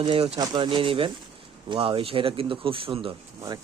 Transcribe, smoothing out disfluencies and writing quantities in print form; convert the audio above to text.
অনুযায়ী হচ্ছে আপনারা নিয়ে নেবেন। ওয়াও, এই শাড়িটা কিন্তু খুব সুন্দর, মানে।